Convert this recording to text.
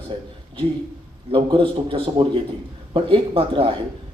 आहे जी लवकरच तुमच्यासमोर येतील. पण एक मात्र आहे.